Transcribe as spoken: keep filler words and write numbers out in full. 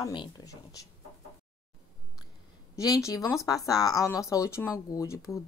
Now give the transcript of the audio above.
Gente. Gente, vamos passar a nossa última gude por